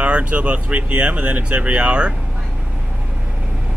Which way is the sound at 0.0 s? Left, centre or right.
Right.